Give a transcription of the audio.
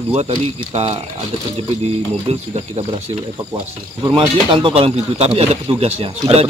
Dua tadi kita ada terjepit di mobil, sudah kita berhasil evakuasi. Informasinya tanpa palang pintu, tapi ada petugasnya. Sudah.